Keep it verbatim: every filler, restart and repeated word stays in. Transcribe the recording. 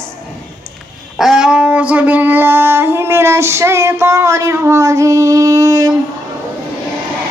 أعوذ بالله من الشيطان الرجيم.